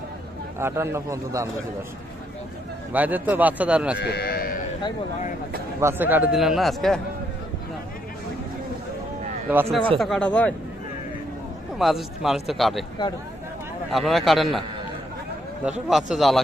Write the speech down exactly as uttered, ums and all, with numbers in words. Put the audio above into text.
আটান্ন পর্যন্ত দাম দিয়েছে দর্শক। ভাইদের তো বাচ্চা দারুণ আজকে। বাচ্চা কাটে দিলেন না আজকে? এটা বাচ্চা দিচ্ছে? বাচ্চা কাটা যায়। মানুষ মানুষ তো কাটে, আপনারা কাটেন না দর্শক। বাচ্চা জ্বালা।